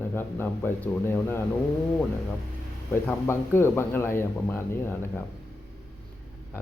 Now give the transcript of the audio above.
นะครับนำไปสู่แนวหน้านู้นนะครับ ไปทำบังเกอร์บังอะไรประมาณนี้นะครับ